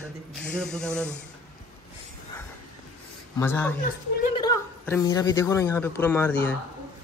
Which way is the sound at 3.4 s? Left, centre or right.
Centre.